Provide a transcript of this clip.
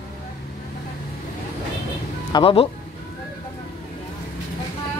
Apa, Bu?